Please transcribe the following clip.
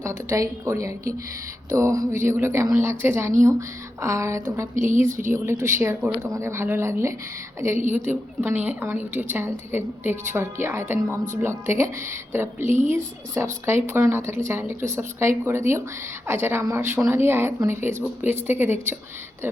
ততটাই করি আর কি। তো ভিডিওগুলো কেমন লাগছে জানিও, আর তোমরা প্লিজ ভিডিওগুলো একটু শেয়ার করো তোমাদের ভালো লাগলে। আর যারা ইউটিউব মানে আমার ইউটিউব চ্যানেল থেকে দেখছো আর কি, আয়াত and moms blog থেকে, তারা প্লিজ সাবস্ক্রাইব করো, না থাকলে চ্যানেলটা একটু সাবস্ক্রাইব করে দিও। আর যারা আমার সোনালি আয়াত মানে ফেসবুক পেজ থেকে দেখছো, তারা